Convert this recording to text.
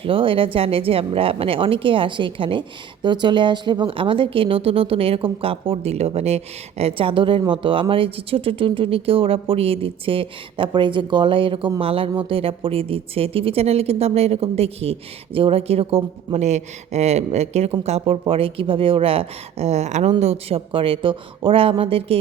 এরা জানে যে আমরা মানে অনেকেই আসে এখানে, তো চলে আসলো এবং আমাদেরকে নতুন নতুন এরকম কাপড় দিল, মানে চাদরের মতো। আমার এই যে ছোটো টুনটুনিকেও ওরা পরিয়ে দিচ্ছে, তারপরে এই যে গলায় এরকম মালার মতো এরা পরিয়ে দিচ্ছে। টিভি চ্যানেলে কিন্তু আমরা এরকম দেখি যে ওরা কীরকম মানে কীরকম কাপড় পরে, কিভাবে ওরা আনন্দ উৎসব করে। তো ওরা আমাদেরকে।